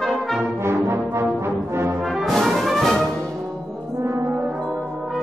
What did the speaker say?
(no speech)